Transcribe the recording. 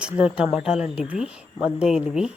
చిన్న టమాటాలు అండి ఇవి, మద్దయినవి.